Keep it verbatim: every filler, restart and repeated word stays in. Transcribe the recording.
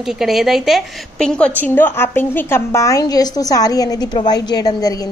ఇక్కడ ఏదైతే పింక్ వచ్చిందో ఆ పింక్ని కంబైన్ చేస్తూ సారీ అనేది ప్రొవైడ్ చేయడం జరిగింది.